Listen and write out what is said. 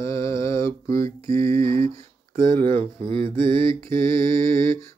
आपकी तरफ देखे।